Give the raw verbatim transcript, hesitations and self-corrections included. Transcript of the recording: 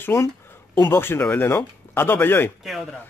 Un unboxing rebelde, ¿no? A tope, Joy. ¿Qué otra?